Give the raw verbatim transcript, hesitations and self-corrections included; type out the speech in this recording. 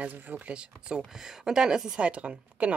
Also wirklich so. Und dann ist es halt drin. Genau.